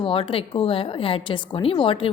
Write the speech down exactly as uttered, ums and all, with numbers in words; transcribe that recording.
Water ఎక్కువ add చేసుకొని water.